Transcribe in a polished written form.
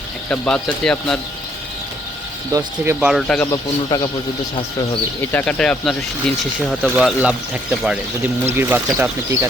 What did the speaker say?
একটা বাচ্চাতে আপনার 10 থেকে 12 টাকা বা 15 টাকা পর্যন্ত সাশ্রয় হবে। এই টাকাটাই আপনার দিন শেষে হয়তো বা লাভ থাকতে পারে, যদি মুরগির বাচ্চাটা আপনি টিকা।